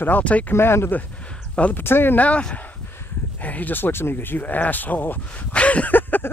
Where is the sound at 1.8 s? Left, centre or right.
Left.